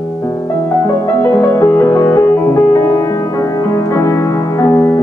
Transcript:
(no speech)